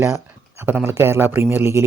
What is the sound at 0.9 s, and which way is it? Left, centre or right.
Speech, right.